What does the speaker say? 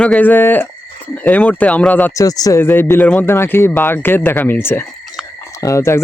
এই যে এই মুহূর্তে আমরা যাচ্ছি হচ্ছে যে এই বিলের মধ্যে নাকি বাঘের দেখা মিলছে। তো।